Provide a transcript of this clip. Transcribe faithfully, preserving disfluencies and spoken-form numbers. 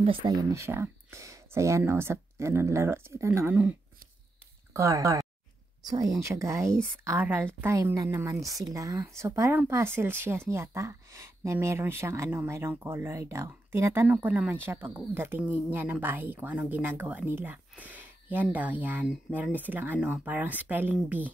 Basta yan na siya. So, yan o, sa ano, laro sila ng ano, car. So, ayan siya guys. Aral time na naman sila. So, parang puzzle siya yata na meron siyang ano, mayroong color daw. Tinatanong ko naman siya pag dating niya ng bahay kung anong ginagawa nila. Yan daw, yan. Meron din silang ano, parang spelling bee.